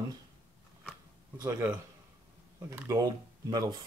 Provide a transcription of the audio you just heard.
Looks like a gold metal.